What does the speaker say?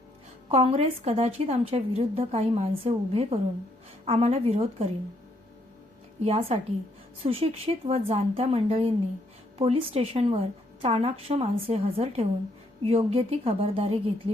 काँग्रेस कदाचित आमच्या विरुद्ध काही माणसे उभे करून आम्हाला विरोध करील. यासाठी सुशिक्षित व जाणत्या मंडळींनी पोलीस स्टेशनवर चाणाक्ष माणसे हजर ठेवून योग्य ती खबरदारी घेतली.